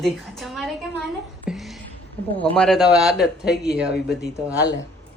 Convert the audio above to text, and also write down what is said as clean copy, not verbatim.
તમારે કેમ હાલે? અમારે તો હવે આદત થઈ ગઈ છે આવી બધી, તો હાલે.